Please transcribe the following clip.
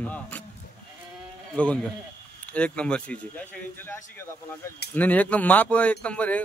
बघून घ्या, एक नंबर चीज आहे. या शेळींचे लय अशी घेत आपण आकाश. नाही, एक नंबर माप, एक नंबर आहे.